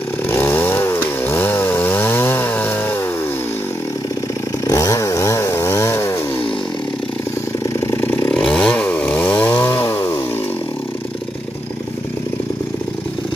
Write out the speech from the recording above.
(no speech)